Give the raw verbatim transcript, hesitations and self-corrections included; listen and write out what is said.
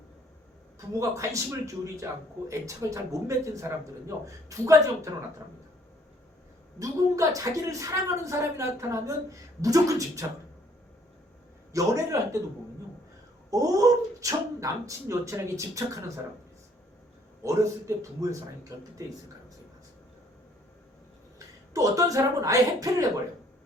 부모가 관심을 기울이지 않고 애착을 잘 못 맺은 사람들은요, 두 가지 형태로 나타납니다. 누군가 자기를 사랑하는 사람이 나타나면 무조건 집착을 해요. 연애를 할 때도 보면요, 엄청 남친 여친에게 집착하는 사람들이 있어요. 어렸을 때 부모의 사랑이 결핍되어 있을 가능성이 많습니다. 또 어떤 사람은 아예 회피를 해버려요.